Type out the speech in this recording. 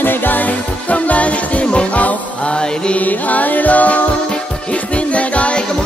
Geig, komm geile Stimmung auf. Heili, heilo, ich bin der Geiger.